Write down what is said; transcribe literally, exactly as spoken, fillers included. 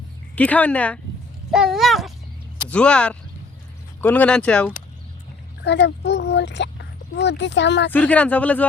কি খাবেন না? জুয়ার কোন কোন আনছে? আও চুরি করে আনছা বলে জুয়ার।